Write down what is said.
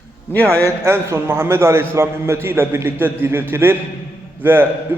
Nihayet en son Muhammed Aleyhisselam ümmetiyle birlikte diriltilir ve